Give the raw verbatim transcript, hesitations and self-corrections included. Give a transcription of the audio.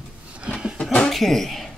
Okay.